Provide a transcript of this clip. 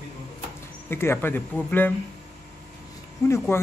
Et qu'il n'y a pas de problème, vous ne croirez.